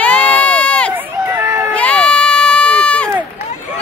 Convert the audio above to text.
Yes! Yes!